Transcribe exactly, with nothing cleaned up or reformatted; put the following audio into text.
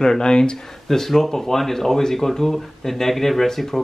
Lines, the slope of one is always equal to the negative reciprocal.